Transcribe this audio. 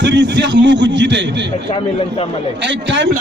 Serigne Cheikh moo ko jiite. Ay kaamil lañ tàmbalee. Ay kaamil.